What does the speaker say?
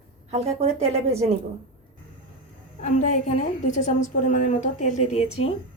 হালকা করে তেলে ভেজে নিব। আমরা এখানে 2 চা চামচ পরিমাণের মতো তেল দিয়ে দিয়েছি।